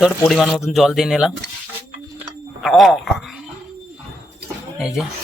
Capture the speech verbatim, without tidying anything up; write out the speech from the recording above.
তোর পরিমাণ মতন জল দিয়ে নিলাম। এই যে।